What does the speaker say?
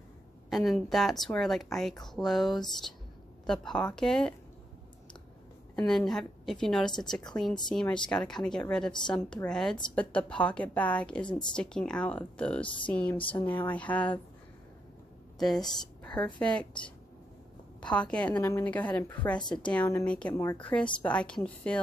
And then that's where like I closed the pocket. And then if you notice, it's a clean seam. I just got to kind of get rid of some threads, but the PocketBac isn't sticking out of those seams. So now I have this perfect pocket, and then I'm going to go ahead and press it down and make it more crisp, but I can feel